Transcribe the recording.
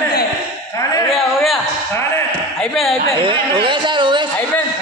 हो गया, हो गया, అయిపోయింది, అయిపోయింది. हो गया सर, हो गया. అయిపోయింది.